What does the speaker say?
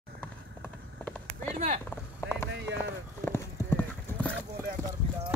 Speed में। नहीं नहीं यार, तू ना बोलिया कर बिलाल।